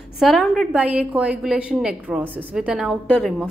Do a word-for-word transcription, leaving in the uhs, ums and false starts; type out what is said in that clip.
Surrounded by a coagulation necrosis with an outer rim of